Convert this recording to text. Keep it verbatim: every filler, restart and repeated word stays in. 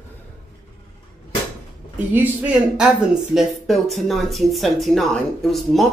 It used to be an Evans lift built in nineteen seventy-nine. It was modified.